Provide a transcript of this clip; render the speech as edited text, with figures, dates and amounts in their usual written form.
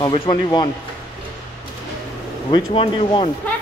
Which one do you want? Which one do you want?